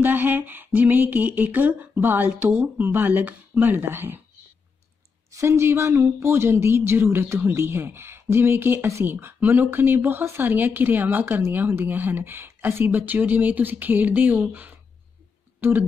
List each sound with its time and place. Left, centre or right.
0.0 s a sound: right
1.1 s speech: right
5.3 s speech: right